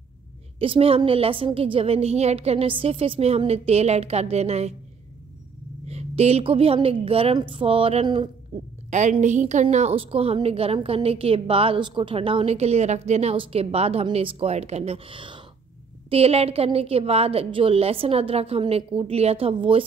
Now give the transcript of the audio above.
इसमें हमने लहसुन के जवे नहीं ऐड करने, सिर्फ इसमें हमने तेल ऐड कर देना है। तेल को भी हमने गरम फ़ौरन ऐड नहीं करना, उसको हमने गरम करने के बाद उसको ठंडा होने के लिए रख देना है। उसके बाद हमने इसको ऐड करना है। तेल ऐड करने के बाद जो लहसुन अदरक हमने कूट लिया था वो।